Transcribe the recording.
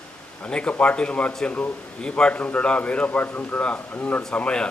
అనేక పార్టీలు మార్చిండ్రు. ఈ పార్టీలు ఉంటాడా, వేరే పార్టీలు ఉంటాడా అన్నాడు సమ్మయ్య.